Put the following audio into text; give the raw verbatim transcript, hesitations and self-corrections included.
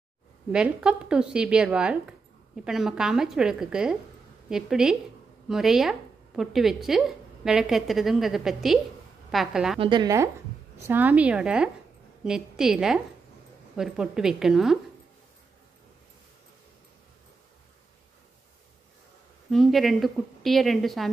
Welcome to C B R walk. இப்போ நம்ம காமாட்சி விளக்குக்கு எப்படி முறையாக பொட்டு வச்சு விளக்கேற்றுறதுங்கிறத பற்றி பார்க்கலாம். முதல்ல சாமியோட நெத்தியில் ஒரு பொட்டு வைக்கணும். இங்கே ரெண்டு குட்டியாக ரெண்டு சாமி.